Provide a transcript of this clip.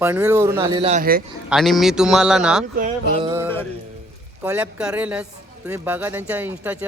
पनवेलवरून आलेला आहे आणि मी तुम्हाला ना कॉलॅप करेलच. तुम्ही बघा त्यांच्या इंस्टाच्या.